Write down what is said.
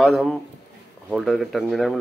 बाद हम होल्डर के टर्मिनल में।